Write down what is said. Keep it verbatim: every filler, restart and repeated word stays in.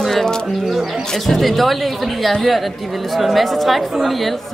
Mm, jeg synes, det er en dårlig idé, fordi jeg har hørt, at de ville slå en masse trækfugle ihjel.